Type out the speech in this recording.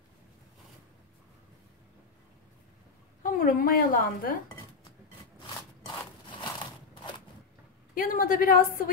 Hamurum mayalandı. Yanıma da biraz sıvı